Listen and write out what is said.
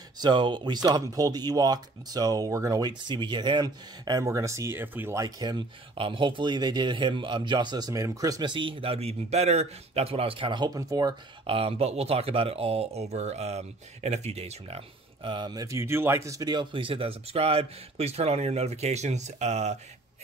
So we still haven't pulled the Ewok, so we're going to wait to see we get him, and we're going to see if we like him. Hopefully they did him justice and made him Christmassy. That would be even better. That's what I was kind of hoping for, but we'll talk about it all over in a few days from now. If you do like this video, please hit that subscribe. Please turn on your notifications.